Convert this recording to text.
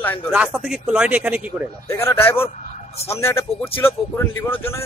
Line ধরে। রাস্তা থেকে লরিটা এখানে কি করে এলো? এখানে ড্রাইভার সামনে একটা পুকুর ছিল, পুকুরে লিবানোর জন্য।